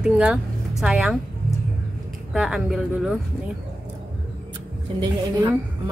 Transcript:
Tinggal sayang. Kita ambil dulu nih. Seandainya ini.